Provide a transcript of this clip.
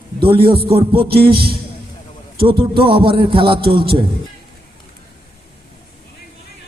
দলীয় স্কোর 25। চতুর্থ ওভারের খেলা চলছে।